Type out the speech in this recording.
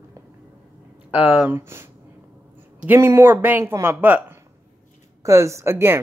Give me more bang for my buck. Because, again,